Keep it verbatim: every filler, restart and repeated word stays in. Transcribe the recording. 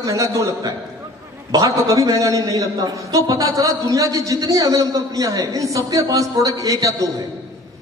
महंगा क्यों लगता है, बाहर तो कभी महंगा नहीं, नहीं लगता। तो पता चला दुनिया की जितनी एमएलएम कंपनियां हैं, इन सबके पास प्रोडक्ट एक या दो है।